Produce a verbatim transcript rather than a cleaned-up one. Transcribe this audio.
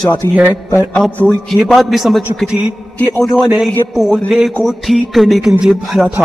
जाती है। पर अब वो ये बात भी समझ चुकी थी कि उन्होंने ये पूल रे को ठीक करने के लिए भरा था।